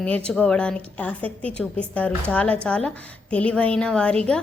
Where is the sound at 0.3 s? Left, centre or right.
Centre.